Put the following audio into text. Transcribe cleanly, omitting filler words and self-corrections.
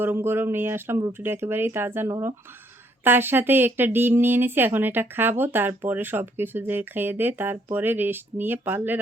গরম গরম নিয়ে আসলাম, রুটিটা একেবারেই তাজা নরম। তার সাথে একটা ডিম নিয়ে নিয়েছি, এখন এটা খাবো। তারপরে সব কিছু যে খাইয়ে দিয়ে তারপরে রেস্ট নিয়ে পারলে।